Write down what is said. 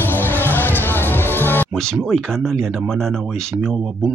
Mheshimiwa Ikana aliandamana na waheshimiwa wabunge.